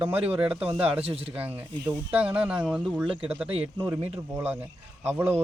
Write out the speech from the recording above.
மாதிரி ஒரு இடத்த வந்து அடைச்சி வச்சுருக்காங்க. இதை விட்டாங்கன்னா நாங்கள் வந்து உள்ளே கிட்டத்தட்ட 800 மீட்டர் போகலாங்க. அவ்வளோ.